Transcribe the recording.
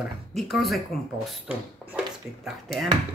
Di cosa è composto? Aspettate, eh.